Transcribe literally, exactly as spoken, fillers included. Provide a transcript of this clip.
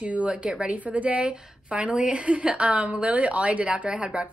To get ready for the day. Finally, um, literally all I did after I had breakfast.